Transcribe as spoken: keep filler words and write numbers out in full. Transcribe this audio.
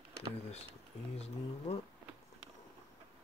Do this easily on that.